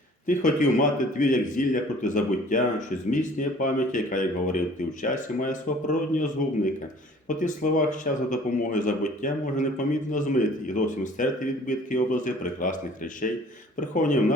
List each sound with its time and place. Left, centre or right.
0.3 s a man's voice: left
7.3 s a man's voice: left